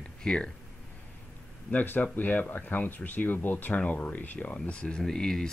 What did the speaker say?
here. Next up, we have accounts receivable turnover ratio, and this is in the easy